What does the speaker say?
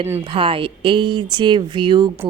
ভাই, এই যে ভিউ।